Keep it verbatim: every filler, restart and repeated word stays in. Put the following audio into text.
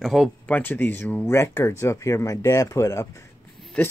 A whole bunch of these records up here my dad put up. This